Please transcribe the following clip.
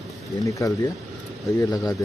ये निकाल दिया और ये लगा दिया।